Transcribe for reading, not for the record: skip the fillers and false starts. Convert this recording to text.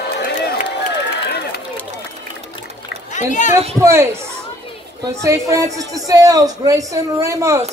In fifth place, from St. Francis de Sales, Grayson Ramos.